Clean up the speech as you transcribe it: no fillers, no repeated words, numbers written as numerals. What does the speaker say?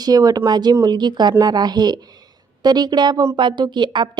शेवट माझी मुलगी करणार आहे. तर इकडे आपण पाहतो की आपल्या.